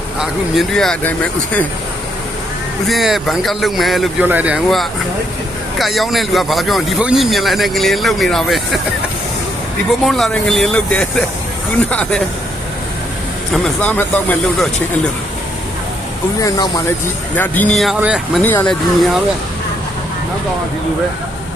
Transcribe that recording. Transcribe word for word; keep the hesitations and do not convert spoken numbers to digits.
အခုမြင်တွေ့ရတဲ့အတိုင်းပဲဦးဇင်းဦးဇင်းရဲ့ဘဏ်ကတ်လုပ်မယ်လို့ပြောလိုက်တယ်ဟိုကကတ်ရောင်းတဲ့လူကဘာပြောဒီဘုန်းကြီးမြင်လိုက်တဲ့ငလျင်လှုပ်နေတာပဲဒီဘုံဘုံလာတဲ့ငလျင်လှုပ်တယ်ခုနလည်းမစားမတော့မဲ့လှုပ်တော့ချင်းအလို့ဦးဇင်းနောက်မှလည်းဒီညာဒီနေရာပဲမနေ့ကလည်းဒီနေရာပဲနောက်တော့ဒီလိုပဲ။